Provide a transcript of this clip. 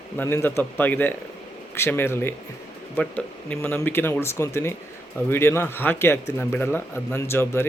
ನನ್ನಿಂದ ತಪ್ಪಾಗಿದೆ, ಕ್ಷಮೆ ಇರಲಿ. ಬಟ್ ನಿಮ್ಮ ನಂಬಿಕೆನ ಉಳಿಸ್ಕೊತೀನಿ. ಆ ವಿಡಿಯೋನ ಹಾಕಿ ಹಾಕ್ತೀನಿ, ನಾನು ಬಿಡಲ್ಲ, ಅದು ನನ್ನ ಜವಾಬ್ದಾರಿ.